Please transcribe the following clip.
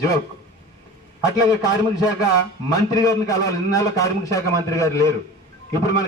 Joke. అట్లాగే కార్మిక శాఖ మంత్రి గారిని కలవాలి. ఇన్నాళ్ళు కార్మిక శాఖ మంత్రి గారు లేరు. ఇప్పుడు మన